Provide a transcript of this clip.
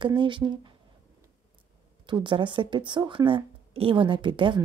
Нижні. Тут зараз все підсохне, і вона піде в